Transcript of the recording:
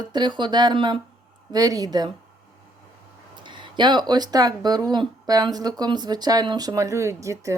Триходерма віріде. Я ось так беру пензликом звичайним, що малюють діти.